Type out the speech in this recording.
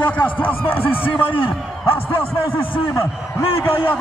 Coloca as duas mãos em cima aí, as duas mãos em cima, liga aí agora.